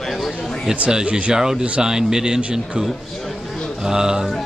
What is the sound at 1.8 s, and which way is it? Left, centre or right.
Speech, centre.